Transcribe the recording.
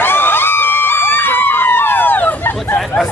What's that?